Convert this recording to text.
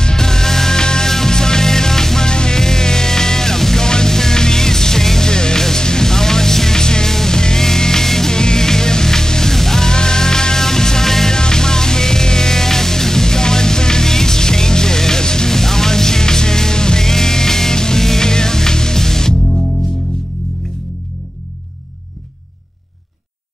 I'm turning off my head, I'm going through these changes. I want you to be. I'm turning off my head, going through these changes. I want you to be.